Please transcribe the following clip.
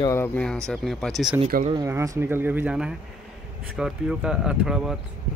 और अब मैं यहाँ से अपनी अपाची से निकल रहा हूँ। यहाँ से निकल के भी जाना है स्कॉर्पियो का थोड़ा बहुत।